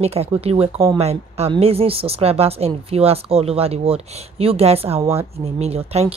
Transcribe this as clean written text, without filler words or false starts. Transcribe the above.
Make I quickly welcome my amazing subscribers and viewers all over the world. You guys are one in a million. Thank